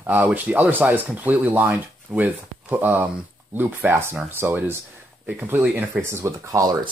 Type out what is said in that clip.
which the other side is completely lined with loop fastener. So it completely interfaces with the collar.